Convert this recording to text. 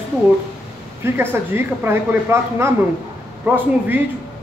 Do outro. Fica essa dica para recolher prato na mão. Próximo vídeo.